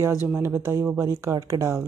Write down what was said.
प्याज जो मैंने बताई वो बारीक काट के डाल।